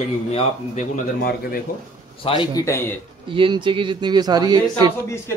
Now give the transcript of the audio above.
हुई है, आप देखो नजर मार के देखो, सारी किट है ये। ये नीचे की जितनी भी है सारी ये 420 के।